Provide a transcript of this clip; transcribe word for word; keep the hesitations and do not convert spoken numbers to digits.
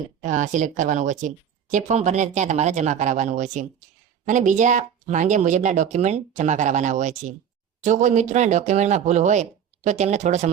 Select કરવાનું હોય છે, જે ફોર્મ ભરીને ત્યાં તમારે જમા કરાવવાનું હોય છે અને બીજા માંગ્યા મુજબના ડોક્યુમેન્ટ જમા કરાવવાના હોય છે. જો કોઈ મિત્રોને ડોક્યુમેન્ટમાં ભૂલ હોય તો તેમને થોડો સમય.